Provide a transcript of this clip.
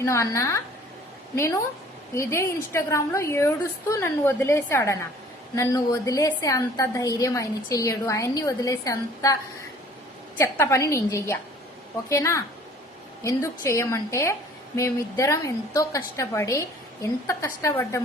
అన్న, నేను ఇదే ఇన్స్టాగ్రామ్లో ఏడుస్తూ నన్ను వదిలేశాడన. నన్ను వదిలేసే అంత ధైర్యం ఆయన చెయ్యడు. ఆయన్ని వదిలేసే అంత చెత్త పని నేను చెయ్య, ఓకేనా? ఎందుకు చెయ్యమంటే మేమిద్దరం ఎంతో కష్టపడి, ఎంత కష్టపడ్డాం.